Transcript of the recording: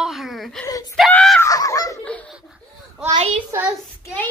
Stop! Why are you so scared?